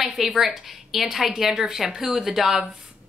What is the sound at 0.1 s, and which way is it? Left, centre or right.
A woman's voice, centre.